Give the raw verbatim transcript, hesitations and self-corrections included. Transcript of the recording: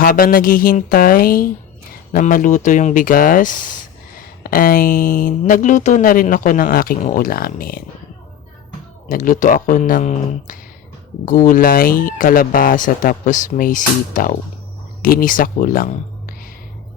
Habang naghihintay na maluto yung bigas, ay nagluto na rin ako ng aking uulamin. Nagluto ako ng gulay, kalabasa, tapos may sitaw. Ginisa ko lang.